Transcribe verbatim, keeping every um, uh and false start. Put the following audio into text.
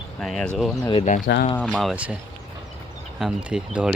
અહીંયા જુઓ ને, વેદાંશ આમ આવે છે આમથી દોડી.